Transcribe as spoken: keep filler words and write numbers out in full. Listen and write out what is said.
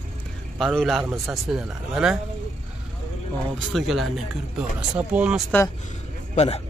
Порог larimiz состояния lari mana. Hop, стойка larni ham ko'rib qo'yaverasiz полностью. Mana.